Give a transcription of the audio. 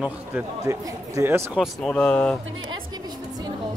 Noch der DS kosten oder? Den DS gebe ich für 10 raus.